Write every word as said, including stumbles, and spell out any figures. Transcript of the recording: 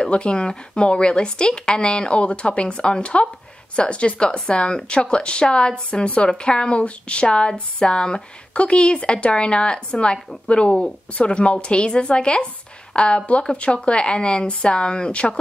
Looking more realistic, and then all the toppings on top. So it's just got some chocolate shards, some sort of caramel shards, some cookies, a donut, some like little sort of Maltesers, I guess, a block of chocolate, and then some chocolate.